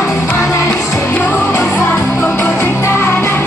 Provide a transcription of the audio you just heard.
A najviše ljubav svatko božjeg dana.